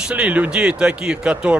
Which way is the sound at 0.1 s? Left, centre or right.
Right.